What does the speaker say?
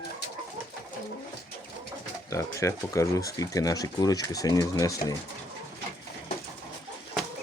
Так, ще покажу, скільки наші курочки сьогодні знесли.